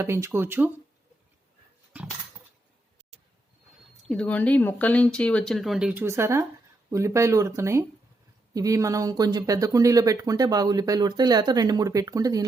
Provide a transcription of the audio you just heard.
పెంచుకోవచ్చు. ఇదిగోండి, మొక్కల నుంచి వచ్చినటువంటివి చూసారా, ఉల్లిపాయలు ఊరుతున్నాయి. ఇవి మనం కొంచెం పెద్ద కుండీలో పెట్టుకుంటే బాగా ఉల్లిపాయలు ఊరుతాయి, లేకపోతే 2-3 పెట్టుకుంటే దీనిలో.